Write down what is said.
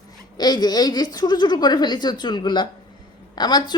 এই যে ছোটো ছোটো করে ফেলেছ চুলগুলা আমার।